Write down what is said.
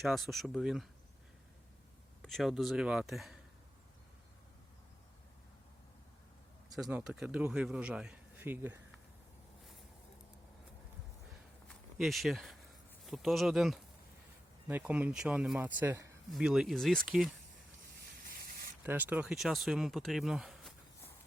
Часу, щоб він почав дозрівати. Це знов таки другий врожай фіги. Є ще тут теж один, на якому нічого нема. Це білий із Іски. Теж трохи часу йому потрібно.